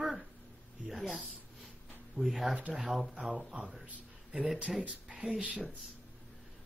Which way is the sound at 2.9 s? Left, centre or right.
Centre.